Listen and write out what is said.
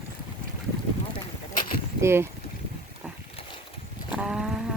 เด ไป ป้า